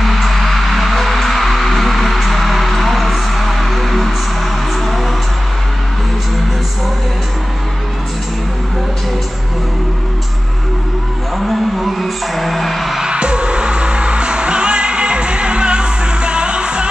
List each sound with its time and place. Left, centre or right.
0.0 s music: centre
11.3 s music: centre
13.0 s music: right